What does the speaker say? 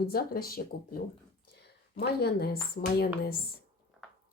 Завтра ще куплю. Майонез, майонез.